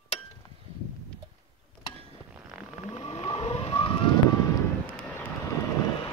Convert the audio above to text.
(no speech)